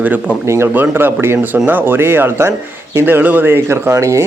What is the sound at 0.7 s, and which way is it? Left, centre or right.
A man's voice, right.